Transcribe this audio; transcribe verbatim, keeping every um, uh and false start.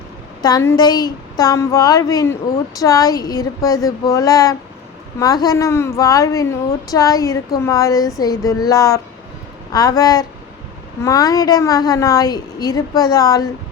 தந்தை தாம் வாழ்வின் ஊற்றாய் இருப்பதுபோல மகனும் வாழ்வின் ஊற்றாய் இருக்குமாறு செய்துள்ளார். அவர் மானிடமகனாய் இருப்பதால்.